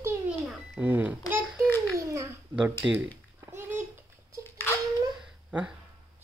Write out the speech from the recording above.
ಹ್ಞೂ, ದೊಡ್ಡ TV. ಹಾಂ.